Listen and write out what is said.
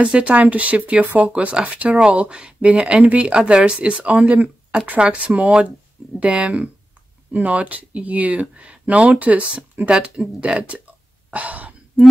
It's the time to shift your focus. After all, being envy others is only attracts more them, not you. Notice that.